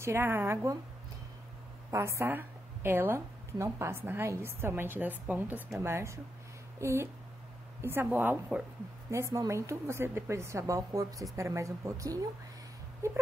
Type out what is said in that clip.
Tirar a água, passar ela, que não passa na raiz, somente das pontas pra baixo, e ensaboar o corpo. Nesse momento, você depois de ensaboar o corpo, você espera mais um pouquinho e